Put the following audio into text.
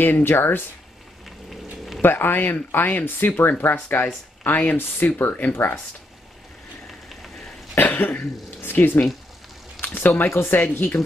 In jars. But I am super impressed, guys. I am super impressed. Excuse me. So Michael said he can